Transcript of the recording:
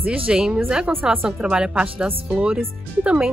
E Gêmeos é a constelação que trabalha a parte das flores e também